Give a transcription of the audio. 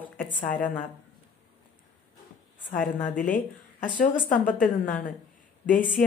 At Sarnath. സാരനാഥിലെ Ashoka സ്തംഭത്തിൽ നിന്നാണ് ദേശീയ